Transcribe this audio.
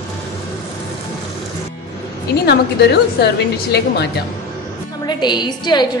ഇനി നമുക്കിതൊരു സെർവിങ് ഡിഷിലേക്ക് മാറ്റാം. നമ്മുടെ ടേസ്റ്റി ആയിട്ടുള്ള